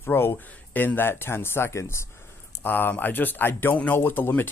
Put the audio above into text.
Throw in that 10 seconds. I don't know what the limitations.